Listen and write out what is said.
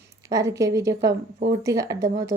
వారికి వీరి యొక్క పూర్తిగా అర్థమవుతుంది.